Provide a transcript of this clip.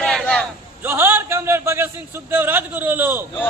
Johar comrade Bhagat Singh, Sukhdev, రాజ్గురువులు.